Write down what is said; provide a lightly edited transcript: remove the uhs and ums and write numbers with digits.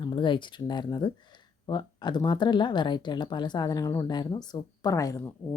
നമ്മൾ കഴിച്ചിട്ടുണ്ടായിരുന്നത്. അപ്പോൾ അതുമാത്രമല്ല, വെറൈറ്റിയുള്ള പല സാധനങ്ങളും ഉണ്ടായിരുന്നു. സൂപ്പറായിരുന്നു.